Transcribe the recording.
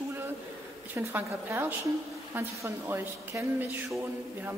Schule. Ich bin Franka Perschen. Manche von euch kennen mich schon. Wir haben